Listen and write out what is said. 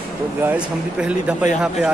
तो गाइस हम भी पहली दफ़ा यहाँ पे।